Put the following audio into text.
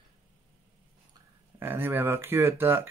And here we have our cured duck.